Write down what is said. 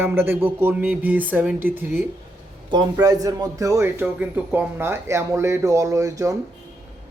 আমরা দেখব কলমি V73, কম প্রাইসের মধ্যেও এটাও কিন্তু কম না, AMOLED, always on.